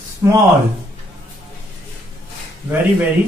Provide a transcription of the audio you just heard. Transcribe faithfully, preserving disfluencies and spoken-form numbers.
Small, very very.